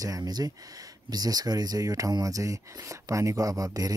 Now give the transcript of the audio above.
चाहिँ हामी चाहिँ विशेष गरी चाहिँ यो ठाउँमा चाहिँ पानीको अभाव धेरै।